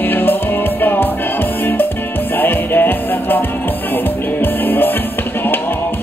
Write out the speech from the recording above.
วก็ดำใจแดงนะครับของผมเลือน้อง